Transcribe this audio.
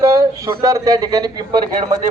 Shooter त्या ठिकाणी पिंपरखेडमध्ये.